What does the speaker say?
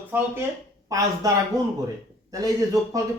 যোগফলকে 5 দ্বারা গুণ করে, তাহলে এই যে যোগফলকে